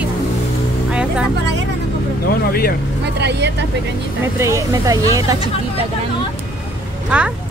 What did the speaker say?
Ahí está. Para la guerra no compró. No, no había. Metralletas pequeñitas. Metralletas chiquitas, grandes. ¿Ah?